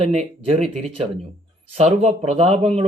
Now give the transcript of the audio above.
തന്നെ ജെറി തിരിച്ചറിഞ്ഞു. സർവ്വപ്രതാപങ്ങളോടും.